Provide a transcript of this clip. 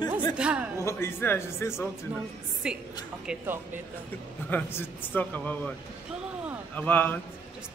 What's that? What, you said I should say something. No, say. Okay, talk later. I should talk about what? Talk. About? Just.